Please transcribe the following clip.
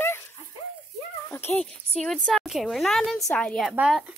I think, yeah. Okay, see you inside. Okay, we're not inside yet, but.